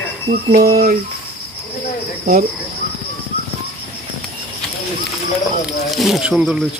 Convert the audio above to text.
নাই আর অনেক সুন্দর লিচু।